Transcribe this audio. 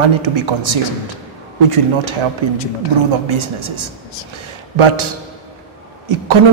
Money to be consumed, which will not help in growth of businesses. But economy.